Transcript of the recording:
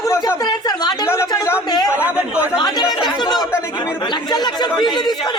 చెప్తారేంటి sir? Water గురించి అడుగుతుంటే water ఏం చేస్తుండు? లక్షలు లక్షలు ఫీజులు తీసుకొని.